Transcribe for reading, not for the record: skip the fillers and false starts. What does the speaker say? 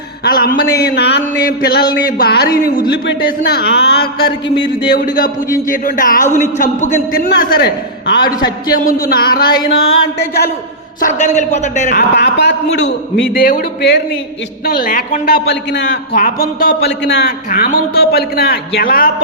వాళ్ళ అమ్మని, నాన్నని, పిల్లల్ని, భార్యని వదిలిపెట్టేసిన, ఆఖరికి మీరు దేవుడిగా పూజించేటువంటి ఆవుని చంపుకొని తిన్నా సరే ఆడు చచ్చే ముందు నారాయణ అంటే చాలు స్వర్గానికి వెళ్ళిపోతాడు డైరెక్ట్. ఆ పాపాత్ముడు మీ దేవుడు పేరుని ఇష్టం లేకుండా పలికిన, కోపంతో పలికిన, కామంతో పలికిన, ఎలా